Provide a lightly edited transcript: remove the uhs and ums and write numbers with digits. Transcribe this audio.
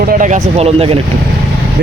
একটা গাছে ফলন দেখেন একটু।